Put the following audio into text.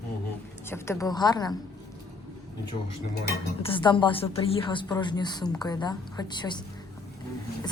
Угу. Щоб ти був гарним. Нічого ж немає. Ти з Донбасу приїхав з порожньою сумкою, да? Хоч щось.